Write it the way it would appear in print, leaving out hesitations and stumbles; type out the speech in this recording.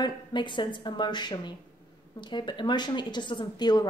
make sense emotionally. Okay, but emotionally it just doesn't feel